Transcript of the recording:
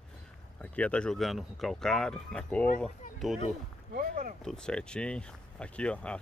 Aqui ela tá jogando o calcário na cova, tudo certinho. Aqui, ó, a